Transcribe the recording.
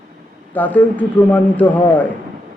তাতেও কি প্রমাণিত হয়?